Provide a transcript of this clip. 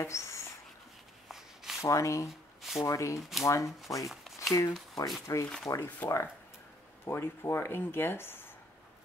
Gifts, 20, 40, 1, 42, 43, 44. 44 in gifts.